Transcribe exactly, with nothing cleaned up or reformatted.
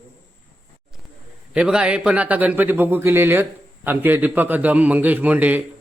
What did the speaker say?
हे बघा, हे पण आता गणपती बघू केलेले आहेत आमचे दीपक कदम, मंगेश मोंडे.